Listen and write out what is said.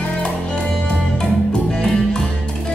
(no speech)